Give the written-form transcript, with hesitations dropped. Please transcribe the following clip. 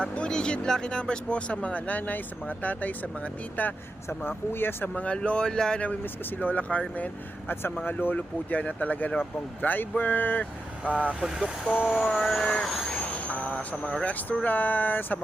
Two-digit lucky numbers po sa mga nanay, sa mga tatay, sa mga tita, sa mga kuya, sa mga lola. Namimiss ko si Lola Carmen at sa mga lolo po dyan na talaga naman pong driver, conductor, sa mga restaurant, sa